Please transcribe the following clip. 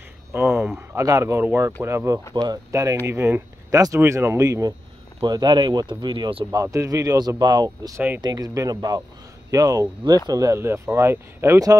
I gotta go to work, whatever, but that ain't even, that's the reason I'm leaving. But that ain't what the video's about. This video's about the same thing it's been about. Yo, lift and let lift, all right? Every time